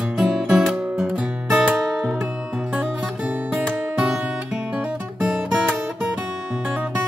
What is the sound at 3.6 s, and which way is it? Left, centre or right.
Music, centre.